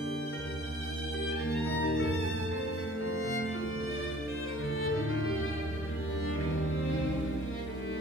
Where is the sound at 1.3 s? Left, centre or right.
Left.